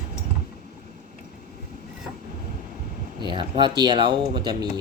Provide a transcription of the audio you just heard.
นี่ครับพอเจียแล้วมันจะมี